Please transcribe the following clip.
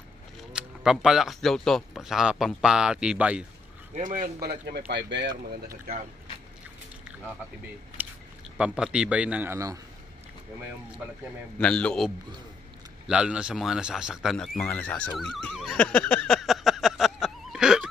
Pampalakas daw to, saka pampatibay. Ngayon mo yung balat niya may fiber, maganda sa tiyan. Nakakatibi. Pampatibay ng ano, Ngayon mo yung balat niya may ng loob. Lalo na sa mga nasasaktan at mga nasasawi.